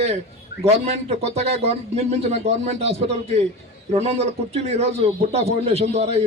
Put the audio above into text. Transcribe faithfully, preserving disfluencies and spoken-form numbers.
Government కొత్తగా government నిర్మించిన government హాస్పిటల్కి రెండు వందల కుర్చీలు ఈరోజు బుట్టా ఫౌండేషన్ ద్వారా.